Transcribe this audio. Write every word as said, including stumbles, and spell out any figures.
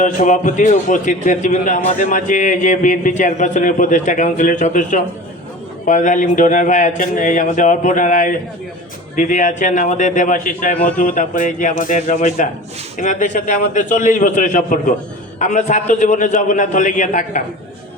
সভাপতি, উপস্থিত নেতৃবৃন্দ, আমাদের মাঝে যে বিএনপি চেয়ারপারসনের উপদেষ্টা কাউন্সিলের সদস্য ফয়েজ আলিম ডোনার ভাই আছেন, এই আমাদের অর্পণা রায় দিদি আছেন, আমাদের দেবাশিস রায় মধু, তারপরে এই যে আমাদের রমেশ দা, এনাদের সাথে আমাদের চল্লিশ বছরের সম্পর্ক। আমরা ছাত্র জীবনে জগন্নাথ হলে গিয়ে থাকতাম।